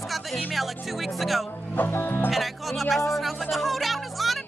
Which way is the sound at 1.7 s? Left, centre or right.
Left.